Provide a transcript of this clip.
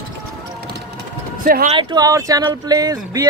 Say hi to our channel, please.